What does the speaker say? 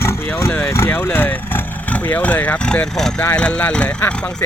เฟี้ยวเลยเฟี้ยวเลย เฟี้ยวเลยครับ เดินหอบได้ลั่นๆเลยอ่ะฟังเสียง